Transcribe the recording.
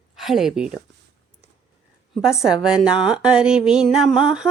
ಹಳೇಬೀಡು. ಬಸವನ ಅರಿವಿನ.